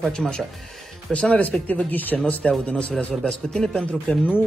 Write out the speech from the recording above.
Facem așa. Persoana respectivă, ghici ce, nu o să te audă, nu o să vrea să vorbească cu tine pentru că nu